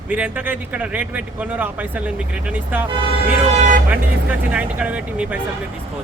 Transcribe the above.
మీరు ఎంతకైతే ఇక్కడ రేట్ పెట్టి కొన్నారో ఆ పైసలు నేను మీకు రిటర్న్ ఇస్తా. మీరు బండి తీసుకొచ్చి నా ఇంటికాడ పెట్టి మీ పైసలు మీరు తీసుకోవచ్చు.